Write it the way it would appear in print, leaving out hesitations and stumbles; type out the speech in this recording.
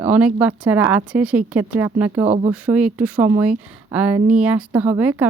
অনেক বাচ্চারা আছে, সেই ক্ষেত্রে আপনাকে অবশ্যই একটু সময় নিয়ে আসতে হবে।